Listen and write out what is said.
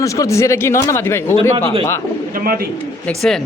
মানুষ করতেছি, এটা কি নর না মাদি ভাই? ওরে বাবা, এটা মাদি। দেখছেন?